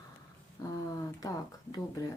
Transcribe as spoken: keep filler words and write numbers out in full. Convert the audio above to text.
А, так, добре.